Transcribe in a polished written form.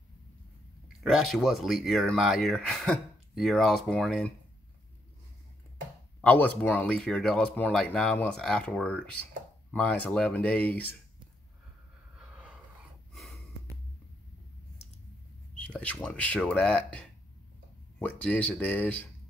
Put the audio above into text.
There actually was a leap year in my year, the year I was born in. I was born on leap year, though. I was born like 9 months afterwards. Mine's 11 days. So I just wanted to show that, what dish it is.